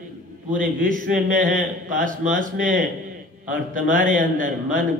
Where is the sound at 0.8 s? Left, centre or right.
Right.